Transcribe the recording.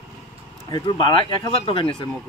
সেইটোৰ ভাড়া 1000 টকা নিছে মোক।